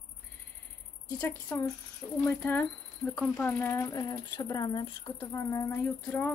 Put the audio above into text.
Dzieciaki są już umyte, wykąpane, przebrane, przygotowane na jutro.